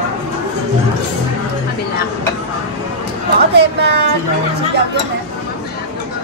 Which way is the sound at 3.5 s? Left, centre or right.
Right.